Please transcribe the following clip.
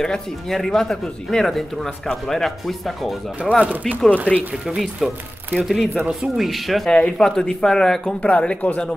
Ragazzi, mi è arrivata così. Non era dentro una scatola, era questa cosa. Tra l'altro, piccolo trick che ho visto che utilizzano su Wish è il fatto di far comprare le cose a